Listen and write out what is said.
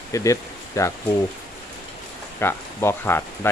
เด็ดๆจากปู่ กะบ่ขาดได